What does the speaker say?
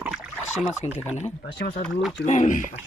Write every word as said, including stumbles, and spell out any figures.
পার্শে মাছ কিন্তু এখানে, হ্যাঁ? পার্শে মাছ আর রয়েছে।